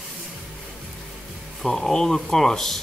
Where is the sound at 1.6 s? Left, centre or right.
Centre.